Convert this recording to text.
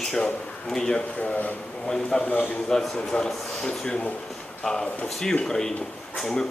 Що ми як гуманітарна організація зараз працюємо по всій Україні, і ми